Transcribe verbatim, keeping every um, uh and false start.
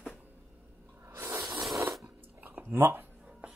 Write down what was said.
うまっ。